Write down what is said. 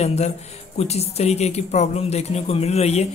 अंदर कुछ इस तरीके की प्रॉब्लम देखने को मिल रही है।